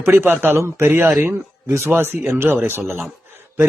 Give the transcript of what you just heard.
எப்படி பார்த்தாலும் பெரியாரின் விசுவாசி என்று அவரை சொல்லலாம்.